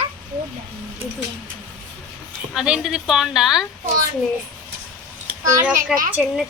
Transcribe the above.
అదేంటిది, పాండా? ఇది ఒక చిన్న.